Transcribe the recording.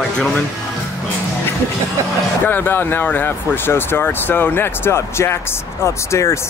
Gentlemen. Got about an hour and a half before the show starts. So next up, Jack's Upstairs.